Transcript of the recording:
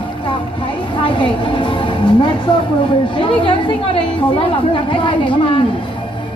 集體太極。 Next up will be 俾啲掌聲，我哋少林集體太極啊嘛！